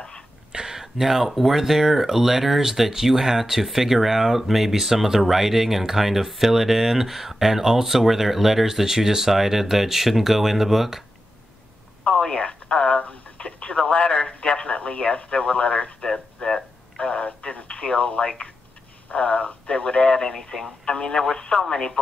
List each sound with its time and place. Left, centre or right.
0.5 s speech: centre
12.0 s telephone: left
13.4 s speech: left
16.0 s radio: centre
17.0 s speech: left